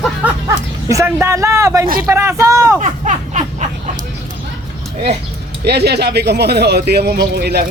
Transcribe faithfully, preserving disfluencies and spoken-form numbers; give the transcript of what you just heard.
Isang dala, twenty peraso! Eh, yan sinasabi ko mo, no? Tingnan mo mo kung ilang.